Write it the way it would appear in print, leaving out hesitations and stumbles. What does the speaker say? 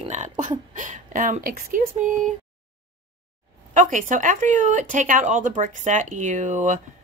That. Excuse me. Okay, so after you take out all the bricks that you